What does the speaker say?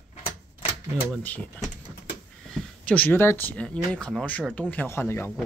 没有问题，就是有点紧，因为可能是冬天换的缘故。